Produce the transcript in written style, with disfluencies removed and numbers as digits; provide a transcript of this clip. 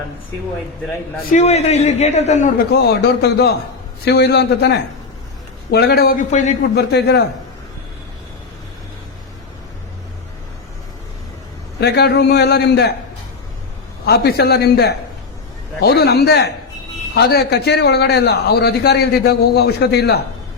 CO ಇದ್ರ ಇಲ್ಲ? CO ಇದ್ರೆ ಇಲ್ಲಿ ಗೇಟ್ ಅಂತ ನೋಡಬೇಕು, ಡೋರ್ ತೆಗೆದು CO ಇಲ್ಲ ಅಂತ ತಾನೆ ಒಳಗಡೆ ಹೋಗಿ ಫೈಲ್ ಇಟ್ಬಿಟ್ಟು ಬರ್ತಾ ಇದ್ದೀರಾ? ರೆಕಾರ್ಡ್ ರೂಮು ಎಲ್ಲ ನಿಮ್ಮದೇ, ಆಫೀಸ್ ಎಲ್ಲ ನಿಮ್ಮದೇ. ಹೌದು, ನಮ್ಮದೇ. ಆದರೆ ಕಚೇರಿ ಒಳಗಡೆ ಇಲ್ಲ. ಅವ್ರ ಅಧಿಕಾರಿ ಇಲ್ದಿದ್ದಾಗ ಹೋಗೋ ಅವಶ್ಯಕತೆ ಇಲ್ಲ.